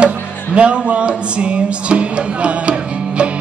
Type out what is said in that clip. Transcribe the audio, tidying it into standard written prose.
No one seems to like me.